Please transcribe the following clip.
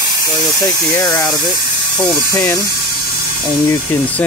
So you'll take the air out of it, pull the pin, and you can